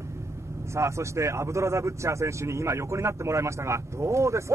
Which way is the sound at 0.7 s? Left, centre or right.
Right.